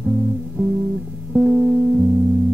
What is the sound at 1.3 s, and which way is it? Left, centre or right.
Music, centre.